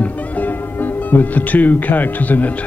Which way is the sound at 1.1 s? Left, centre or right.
Left.